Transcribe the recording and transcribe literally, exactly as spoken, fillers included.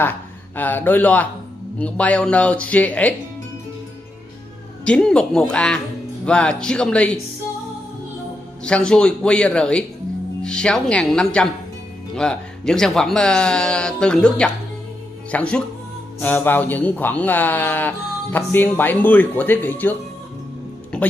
À, đôi loa Pioneer xê ét chín một một A và chiếc âm ly Sansui quy rờ ích sáu nghìn năm trăm, à, những sản phẩm à, từ nước Nhật sản xuất à, vào những khoảng à, thập niên bảy mươi của thế kỷ trước. Bây